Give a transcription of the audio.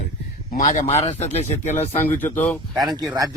माझ्या महाराष्ट्रातल्या शेतकऱ्याला सांगू इच्छितो, कारण की राज्य.